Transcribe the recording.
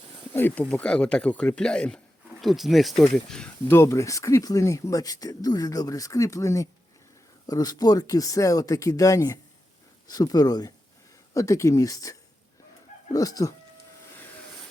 Ну і по боках отак укріпляємо. Тут вниз теж добре скріплені, бачите, дуже добре скріплені. Розпорки, все, отакі дані суперові. Отаке місце. Просто.